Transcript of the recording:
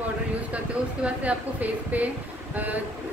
Powder use करते हो उसके बाद से आपको फेस पे।